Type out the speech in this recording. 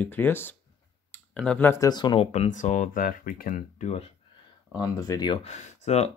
Nucleus. And I've left this one open so that we can do it on the video. So